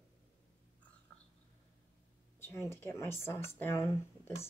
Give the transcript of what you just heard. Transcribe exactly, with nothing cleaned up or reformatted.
Trying to get my sauce down. This.